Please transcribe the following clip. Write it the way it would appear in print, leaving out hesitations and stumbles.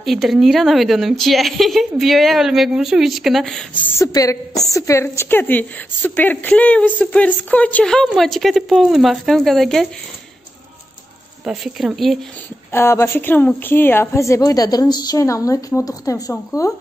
Идрнира намедонам чия. Биёя, ҳоло мегум шу ҳеч кана супер супер чикати супер клей, супер скотч, ҳама чикати полный маҳкам кадаге. Ба фикрам ки апа зебои дар дарунаш чия, намуное ки мо духтем шонку.